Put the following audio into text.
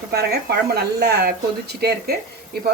இப்போ பாருங்கள், குழம்பு நல்லா கொதிச்சுட்டே இருக்குது. இப்போ